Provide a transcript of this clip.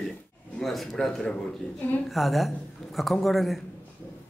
Младший брат работает. А, да? В каком городе?